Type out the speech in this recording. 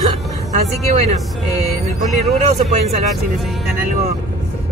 Así que bueno, en el polirrubro se pueden salvar si necesitan algo.